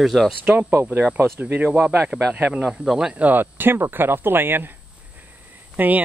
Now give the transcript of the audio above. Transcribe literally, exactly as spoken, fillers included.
There's a stump over there. I posted a video a while back about having the, the uh, timber cut off the land. And